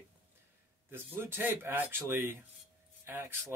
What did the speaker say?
This blue tape actually acts